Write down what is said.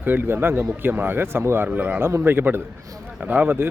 கேள்வி வந்து அங்கே முக்கியமாக சமூக ஆர்வலரால் முன்வைக்கப்படுது. அதாவது